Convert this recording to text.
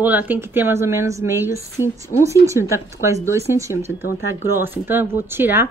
Ela tem que ter mais ou menos meio 1 centímetro, tá com quase 2 centímetros, então tá grossa. Então eu vou tirar.